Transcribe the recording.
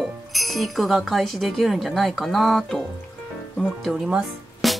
飼育が開始できるんじゃないかなと思っております。